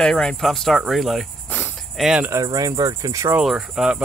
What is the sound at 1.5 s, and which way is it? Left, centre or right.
Cricket, left.